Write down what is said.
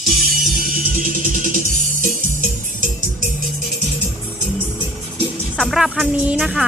สำหรับคันนี้นะคะ